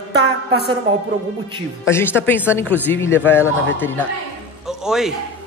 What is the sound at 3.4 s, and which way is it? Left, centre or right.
Speech, left.